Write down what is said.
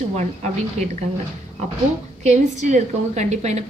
1 அப்படின்னு கேட்டிருக்காங்க. அப்போது கெமிஸ்ட்ரியில் இருக்கவங்க கண்டிப்பாக என்ன